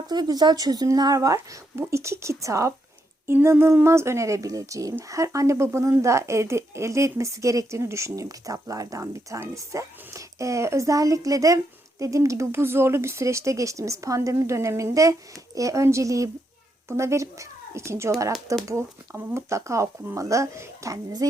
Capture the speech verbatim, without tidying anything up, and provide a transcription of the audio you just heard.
Ve güzel çözümler var. Bu iki kitap inanılmaz önerebileceğim, her anne babanın da elde, elde etmesi gerektiğini düşündüğüm kitaplardan bir tanesi. Ee, özellikle de dediğim gibi bu zorlu bir süreçte geçtiğimiz pandemi döneminde e, önceliği buna verip ikinci olarak da bu, ama mutlaka okunmalı. Kendinize